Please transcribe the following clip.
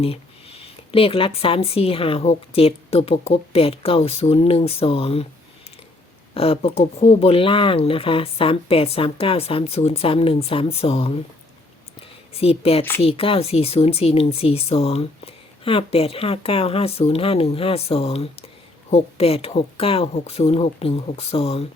นี่เลขหลัก3 4 5 6 7ตัวประกบ8 9 0 1 2ประกบคู่บนล่างนะคะ38 39 30 31 32 48 49 40 41 42 58 59 50 51 52 68 69 60 61 62